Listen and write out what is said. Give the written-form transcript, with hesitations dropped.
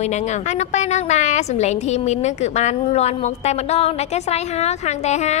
ហ្នឹងហើយនៅពេលហ្នឹងដែរសំឡេងធីមីនហ្នឹងគឺបានលាន់មកតែម្ដងដែលគេស្រែកហៅខាងតែហា។